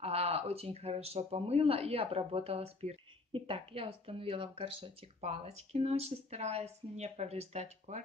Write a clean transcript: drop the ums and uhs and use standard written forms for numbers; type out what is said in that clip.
очень хорошо помыла и обработала спиртом. Итак, я установила в горшочек палочки наши, стараясь не повреждать корни.